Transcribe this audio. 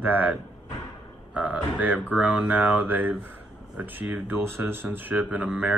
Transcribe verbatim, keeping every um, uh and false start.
That uh, they have grown now, they've achieved dual citizenship in America.